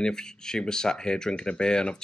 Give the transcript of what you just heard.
If she was sat here drinking a beer and I've